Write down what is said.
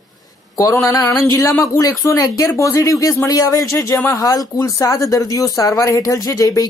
કોરોનાના આણંદ જિલ્લામાં કુલ 111 positive case મળી આવેલ છે, જેમાં હાલ કુલ 7 દર્દીઓ સારવાર હેઠળ છે, જે પૈકી